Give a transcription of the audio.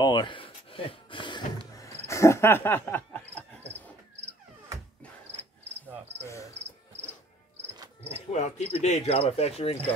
Not fair. Well, keep your day job if that's your income.